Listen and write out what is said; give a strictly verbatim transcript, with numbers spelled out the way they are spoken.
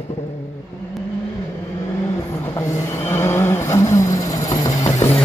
(no speech)